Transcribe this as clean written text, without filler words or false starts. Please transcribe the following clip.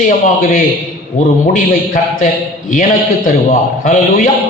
நிச்சயமாகவே ஒரு முடிவை கர்த்தர் எனக்கு தருவார். ஹல்லேலூயா.